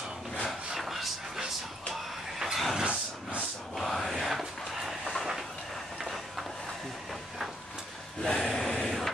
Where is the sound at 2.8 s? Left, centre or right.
Right.